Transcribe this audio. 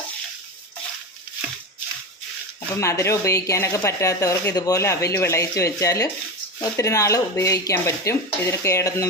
അപ്പം മധുരം ഉപയോഗിക്കാനൊക്കെ പറ്റാത്തവർക്ക് ഇതുപോലെ അവിൽ വിളയിച്ച് വെച്ചാൽ ഒത്തിരി നാൾ ഉപയോഗിക്കാൻ പറ്റും. ഇതിന് കേടൊന്നും.